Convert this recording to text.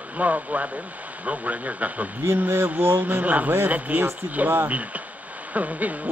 Mogłabym. W ogóle nie znasz to. Длинные волны на ВЭФ-202. Milcz.